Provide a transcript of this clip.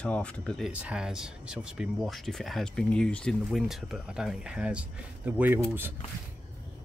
After, but it has. It's obviously been washed if it has been used in the winter, but I don't think it has. The wheels.